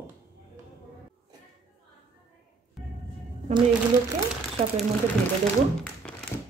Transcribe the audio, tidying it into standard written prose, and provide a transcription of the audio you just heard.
আমি এগুলোকে সবের মধ্যে ঢেলে দেবো।